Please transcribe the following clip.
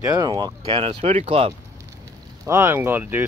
Doing? Welcome to Canada's Foodie Club. I'm going to do